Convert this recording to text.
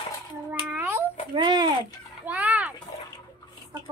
White. Red. Red.